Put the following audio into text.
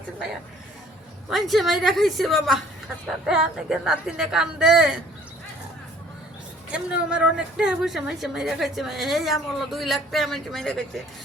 মাইয়া মানুষে মাইরা খাইছে বাবা। আজকে টেহা নাকি নাতিনে কান্দে। এমনি আমার অনেক টাকা পয়সা মাইসে মাইরা খাইছে। মাইয়া এই আমল 2 লাখ টাকা মাইসে মাইরা খাইছে।